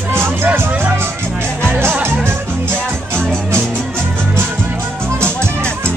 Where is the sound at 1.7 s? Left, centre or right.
Right.